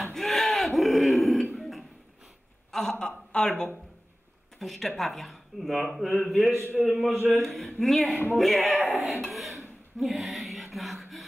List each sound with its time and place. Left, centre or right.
0.0 s a sound: centre
2.7 s speech: centre
4.6 s a man's voice: centre
7.4 s speech: centre